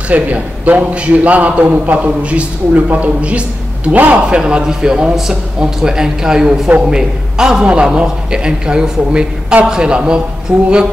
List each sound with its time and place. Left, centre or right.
0.1 s a man's voice: right
4.3 s a man's voice: centre
5.1 s a man's voice: centre